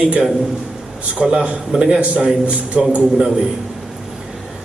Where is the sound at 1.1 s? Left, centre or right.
Right.